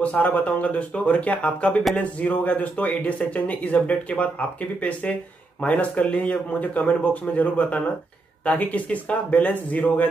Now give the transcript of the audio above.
वो सारा बताऊंगा दोस्तों। और क्या आपका भी बैलेंस जीरो हो गया दोस्तों? एडीएस एक्सचेंज ने इस अपडेट के बाद आपके भी पैसे माइनस कर लिए, ये मुझे कमेंट बॉक्स में जरूर बताना, ताकि किस किस का बैलेंस जीरो हो गया।